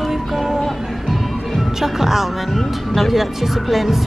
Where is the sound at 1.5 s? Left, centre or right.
Centre.